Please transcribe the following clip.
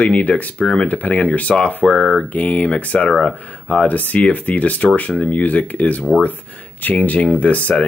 You need to experiment depending on your software, game, etc., to see if the distortion in the music is worth changing this setting.